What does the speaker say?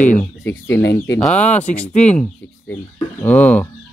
16, 19. Ah, 16. 16. Oh.